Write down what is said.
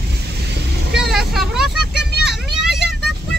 Qué de sabrosa que me hayan después.